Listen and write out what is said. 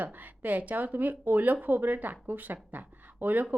तर याच्यावर तुम्ही ओलं खोबरं टाकू शकता. ओलं.